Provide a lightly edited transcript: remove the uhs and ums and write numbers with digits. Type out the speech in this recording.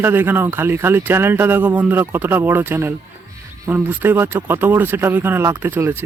দেখে নাও, খালি খালি চ্যানেলটা দেখো বন্ধুরা, কতটা বড় চ্যানেল, মানে বুঝতেই পারছো কত বড় সেট এখানে লাগতে চলেছে।